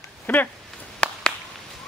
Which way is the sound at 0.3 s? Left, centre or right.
Left.